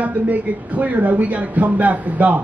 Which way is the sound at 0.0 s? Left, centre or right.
Right.